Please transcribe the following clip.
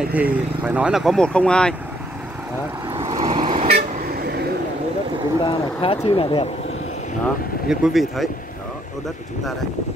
Thì phải nói là có 102. Đó. Đây là lô đất của chúng ta là khá chi là đẹp. Đó, như quý vị thấy, đó, lô đất của chúng ta đây.